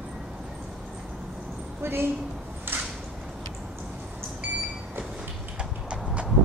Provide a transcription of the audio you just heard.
Woody.